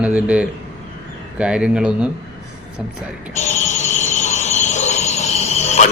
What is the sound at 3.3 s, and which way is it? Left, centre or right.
Squeal, left.